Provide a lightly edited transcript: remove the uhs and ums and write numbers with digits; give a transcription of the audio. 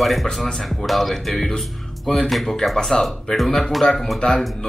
Varias personas se han curado de este virus con el tiempo que ha pasado, pero una cura como tal no.